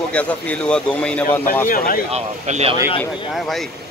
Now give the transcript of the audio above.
कैसा फील हुआ 2 महीने बाद नमाज पढ़ के? कर लिया भाई। कहाँ है भाई?